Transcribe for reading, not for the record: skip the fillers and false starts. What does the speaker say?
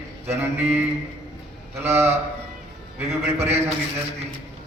जणांनी त्याला वेगवेगळे पर्याय सांगितले असतील.